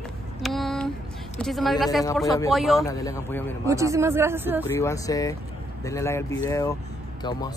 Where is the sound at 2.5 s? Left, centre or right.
Centre.